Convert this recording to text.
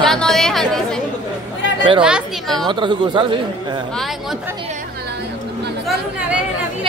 Ya no dejan, dicen. Pero lástima. En otra sucursal sí. Ah, en otra sí dejan a la Solo una vez en la vida.